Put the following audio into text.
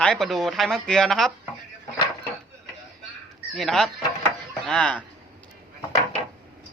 ไทยประดู่ไทยมะเกลือนะครับ นี่นะครับ